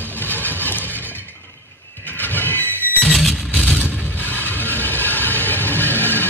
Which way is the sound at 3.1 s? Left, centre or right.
Centre.